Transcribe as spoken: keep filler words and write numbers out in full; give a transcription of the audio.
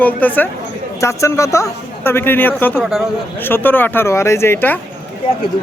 বলতেছে। চাচ্ছেন কত? তা বিক্রি নিয়ত কত? সতেরো আঠারো। আর এই যে এটা?